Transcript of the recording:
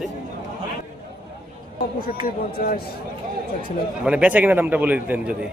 65 50 চাচ্ছিলাম। মানে বেচা কিনা দামটা বলে দিতেন যদি।